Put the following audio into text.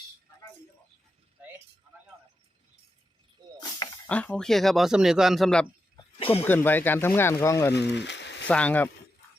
อ่ะโอเคครับ เอาสำเนียงก่อนสำหรับความเคลื่อนไหวการทำงานของเงินสร้างครับ